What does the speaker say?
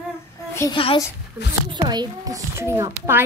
Okay, guys, I'm so sorry this is turning out. Bye.